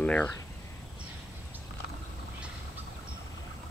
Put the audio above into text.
There.